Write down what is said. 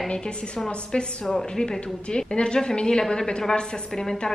Che si sono spesso ripetuti. L'energia femminile potrebbe trovarsi a sperimentare.